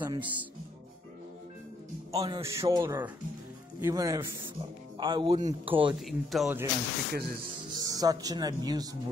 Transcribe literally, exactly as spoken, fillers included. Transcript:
On your shoulder, even if I wouldn't call it intelligence because it's such an abuse.